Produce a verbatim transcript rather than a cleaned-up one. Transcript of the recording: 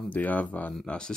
They have an assistant.